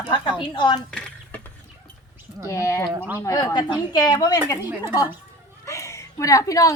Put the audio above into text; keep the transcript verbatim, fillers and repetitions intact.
ผักกระถินอ่อน แก่บ่มีหน่อย เออกระถินแก่บ่แม่นกระถินอ่อน มื้อนี้พี่น้อง.